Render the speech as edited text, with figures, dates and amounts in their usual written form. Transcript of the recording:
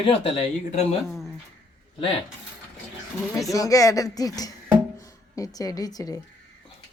വളർത്തല്ലേ ഈ ഡ്രം അല്ലേ? മെഷീൻ കേടെടുത്തിട്ട് ഈ ചെടി വെച്ചിട്ട്.